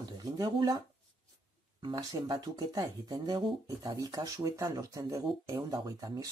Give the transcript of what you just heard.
Ondo egin degula, masen batuketa egiten dugu eta bi kasuetan lortzen dugu 138.